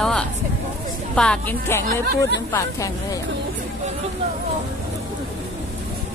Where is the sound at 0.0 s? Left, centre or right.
Centre.